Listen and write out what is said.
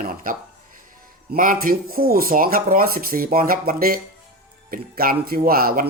นอนครับ มาถึงคู่ 2 ครับ 114 ปอนด์ครับวันนี้ เป็นการที่ว่าวัน